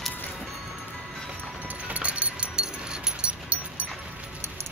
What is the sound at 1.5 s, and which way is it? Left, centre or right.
Music, right.